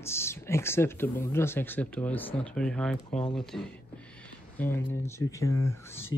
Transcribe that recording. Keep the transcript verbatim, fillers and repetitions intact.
It's acceptable, just acceptable. It's not very high quality, and as you can see.